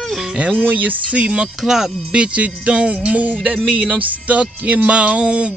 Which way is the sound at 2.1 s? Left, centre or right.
Right.